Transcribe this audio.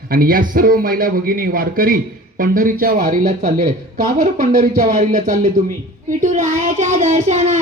आणि या सर्व महिला भगिनी वारकरी पंढरीच्या वारीला चाललेले आहेत. का बरं पंढरीच्या वारीला चालले तुम्ही? विठुरायाच्या दर्शनाला.